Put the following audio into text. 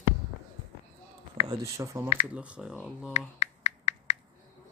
عاد الشفرة مرت الأخ، يا الله.